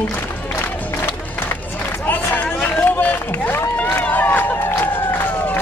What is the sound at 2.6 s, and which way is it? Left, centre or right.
Run, left.